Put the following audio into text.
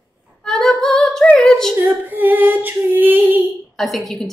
And a partridge in a pear tree. I think you can